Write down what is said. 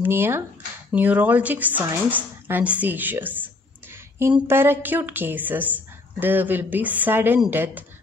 Neurologic signs and seizures. In peracute cases, there will be sudden death.